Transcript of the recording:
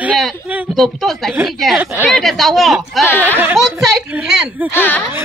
Puto puto sa ki ke. Spare the dawo. Both side in hand.